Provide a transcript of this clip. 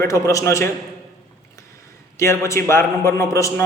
બેઠો પ્રશ્ન છે. ત્યાર પછી 12 નંબરનો પ્રશ્ન.